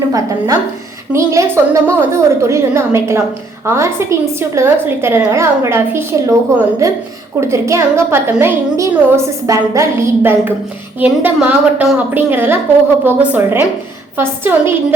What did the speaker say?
பார்த்தோம்னா நீங்களே சொந்தமாக வந்து ஒரு தொழில் வந்து அமைக்கலாம். ஆர்செட் இன்ஸ்டியூட்டில் தான் சொல்லித்தரதுனால அவங்களோட அஃபிஷியல் லோகோ வந்து கொடுத்துருக்கேன். அங்கே பார்த்தோம்னா Indian Overseas bank தான் லீட் பேங்க். எந்த மாவட்டம் அப்படிங்கிறதெல்லாம் போக போக சொல்கிறேன். ஃபஸ்ட்டு வந்து இந்த